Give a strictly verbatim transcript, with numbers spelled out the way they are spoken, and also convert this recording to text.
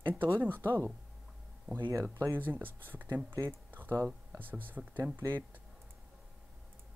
انت already مختاره، وهي reply using a specific template. تختار a specific template.